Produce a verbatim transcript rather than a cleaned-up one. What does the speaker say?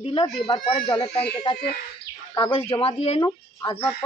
দিল, দেবার পরে জলের ট্যাঙ্কের কাছে কাগজ জমা দিয়ে এনু, আসবার।